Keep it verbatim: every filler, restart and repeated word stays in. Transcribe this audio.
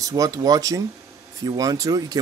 It's worth watching. If you want to, you can.